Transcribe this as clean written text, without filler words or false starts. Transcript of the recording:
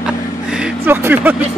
Swabe mo.